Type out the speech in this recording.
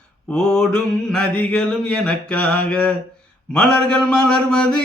ஓடும் நதிகளும் எனக்காக, மலர்கள் மலர்வது.